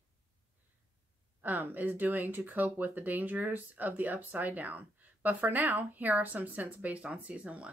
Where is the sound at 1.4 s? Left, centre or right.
Right.